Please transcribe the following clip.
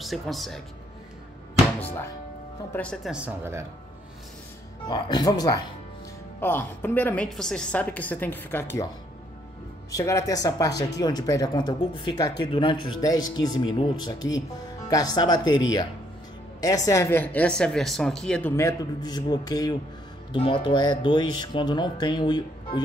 Você consegue. Vamos lá. Então preste atenção, galera. Ó, vamos lá. Ó, primeiramente você sabe que você tem que ficar aqui, ó. Chegar até essa parte aqui, onde pede a conta Google, ficar aqui durante uns 10, 15 minutos aqui, gastar bateria. Essa é a versão aqui, é do método de desbloqueio do Moto E2, quando não tem o